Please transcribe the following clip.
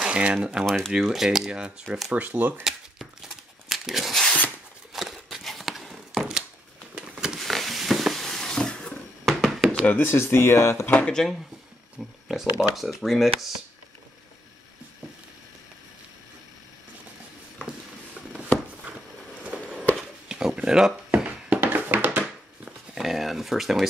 And I wanted to do a sort of first look here. So this is the packaging. Nice little box says Remixx. Open it up. And the first thing we